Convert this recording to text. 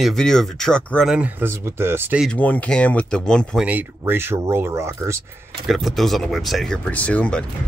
A video of your truck running. This is with the stage 1 cam with the 1.8 ratio roller rockers. I'm gonna put those on the website here pretty soon, but